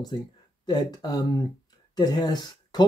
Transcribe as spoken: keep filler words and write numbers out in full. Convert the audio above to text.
Something that um, that has.